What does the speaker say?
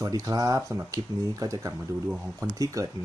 สวัสดีครับสำหรับคลิปนี้ก็จะกลับมาดูดวงของคนที่เกิด